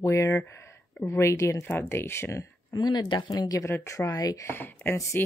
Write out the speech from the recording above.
Wear Radiant Foundation. I'm gonna definitely give it a try and see